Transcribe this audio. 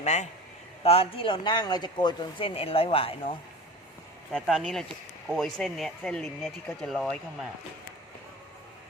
ไหมตอนที่เรานั่งเราจะโกยตรงเส้นเอ็นร้อยหวายเนาะ แต่ตอนนี้เราจะโกยเส้นเนี้ยเส้นริมเนี้ยที่เขาจะร้อยเข้ามา